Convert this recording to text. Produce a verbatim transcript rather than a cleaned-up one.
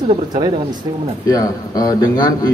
Sudah bercerai dengan istri, Komandan? Ya, dengan.